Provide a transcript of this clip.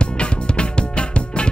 (no speech)